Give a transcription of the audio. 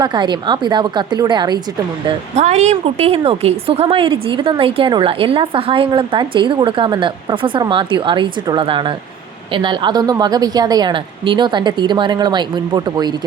കാര്യം ആ പിതാവ് കത്തിലൂടെ അറിയിച്ചിട്ടുമുണ്ട്. ഭാര്യയും കുട്ടിയെയും നോക്കി സുഖമായൊരു ജീവിതം നയിക്കാനുള്ള എല്ലാ സഹായങ്ങളും താൻ ചെയ്തു കൊടുക്കാമെന്ന് പ്രൊഫസർ മാത്യു അറിയിച്ചിട്ടുള്ളതാണ്. എന്നാൽ അതൊന്നും വകവയ്ക്കാതെയാണ് നിനോ തന്റെ തീരുമാനങ്ങളുമായി മുൻപോട്ട് പോയിരിക്കുന്നത്.